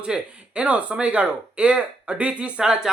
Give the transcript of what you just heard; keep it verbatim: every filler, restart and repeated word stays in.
છે એનો સમયગાળો એ અઢીથી સાડા ચાર.